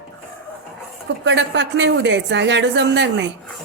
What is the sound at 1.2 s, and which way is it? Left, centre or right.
A woman's voice, right.